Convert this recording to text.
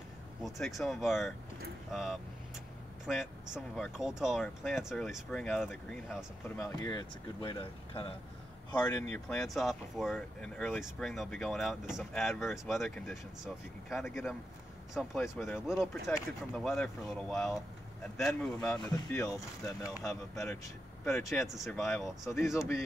We'll take some of our cold tolerant plants early spring out of the greenhouse and put them out here. It's a good way to kind of harden your plants off before in early spring they'll be going out into some adverse weather conditions. So if you can kind of get them someplace where they're a little protected from the weather for a little while and then move them out into the field, then they'll have a better chance of survival. So these will be